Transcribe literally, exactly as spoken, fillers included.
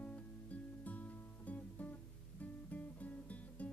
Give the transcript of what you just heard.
(no speech)